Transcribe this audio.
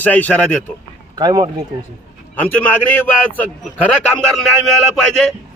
असा इशारा देतो. काय मागणी तुमची? आमची मागणी खरं कामगार न्याय मिळाला पाहिजे.